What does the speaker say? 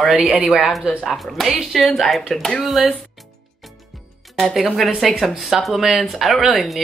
Already. Anyway, I have just affirmations, I have to-do lists. I think I'm gonna take some supplements. I don't really need